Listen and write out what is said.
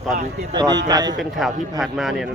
ตลอดเวลาที่เป็นข่าวที่ผ่านมาเนี่ย